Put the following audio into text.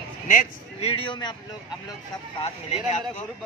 Next video में हम लोग सब साथ मिलेंगे आपको।